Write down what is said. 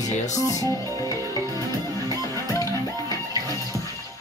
Enthusiasts.